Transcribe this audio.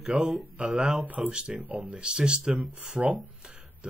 Go allow posting on this system from the